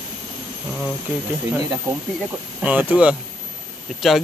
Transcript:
Okey. Rasanya dah komplit dah kot. Tu lah. Pecah.